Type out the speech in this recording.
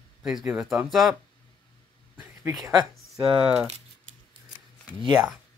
Please give a thumbs up. Because, yeah.